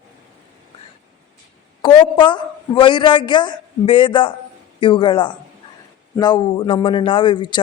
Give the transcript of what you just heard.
ಕೋಪ, ವೈರಾಗ್ಯ, ಭೇದ ಇವುಗಳ ನಾವು ನಮ್ಮನ್ನು ನಾವೇ ವಿಚಾರ.